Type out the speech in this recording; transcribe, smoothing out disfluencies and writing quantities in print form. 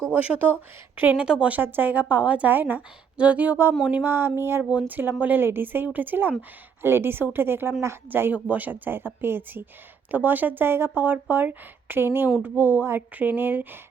বশত ট্রেনে তো বসার জায়গা পাওয়া যায় না, যদিও বা মণিমা আমি আর বোন ছিলাম বলে লেডিসেই উঠেছিলাম। লেডিসে উঠে দেখলাম না, যাই হোক বসার জায়গা পেয়েছি। তো বসার জায়গা পাওয়ার পর ট্রেনে উঠবো, আর ট্রেনের।